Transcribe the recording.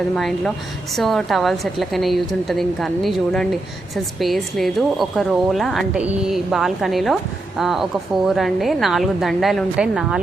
మా ఇంట్లో. So towels ఎట్లకైనా use ఉంటుంది. ఇంకా అన్నీ చూడండి, అసలు స్పేస్ లేదు. ఒక రోల అంటే ఈ బాల్కనీలో ఒక 4 అండి, 4 దండాలు ఉంటాయి. 4.